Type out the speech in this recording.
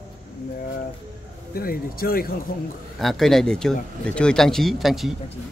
Cái này để chơi không không. À, cây này để chơi, để chơi trang trí, trang trí.